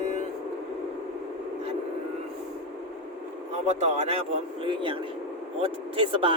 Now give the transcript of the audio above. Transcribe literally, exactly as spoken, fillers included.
อัน อบตนะครับผมหรืออย่างนี้โอ้เทศบาล.